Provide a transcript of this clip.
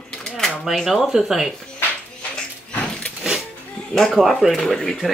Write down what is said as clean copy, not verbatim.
Yeah, my nose is like not cooperating with me today.